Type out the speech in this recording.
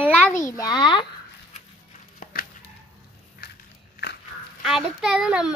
വെള്ളവില. അടുത്തത്.